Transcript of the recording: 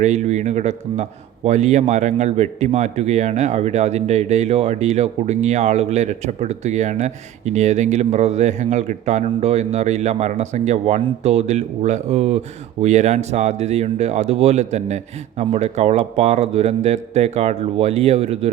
പുഴയിൽ വീണ് കിടക്കുന്ന വലിയ മരങ്ങൾ വെട്ടിമാറ്റുകയാണ്. അവിടെ അതിന്റെ ഇടയിലോ അടിയിലോ കുടുങ്ങിയ ആളുകളെ രക്ഷപ്പെടുത്തുകയാണ്. ഇനി ഏതെങ്കിലും മൃതദേഹങ്ങൾ കിട്ടാനുണ്ടോ എന്നറിയില്ല. മരണസംഖ്യ വൻതോതിൽ ഉയരാൻ സാധ്യതയുണ്ട്. അതുപോലെ തന്നെ നമ്മുടെ കവളപ്പാറ ദുരന്തത്തെക്കാൾ വലിയ ഒരു.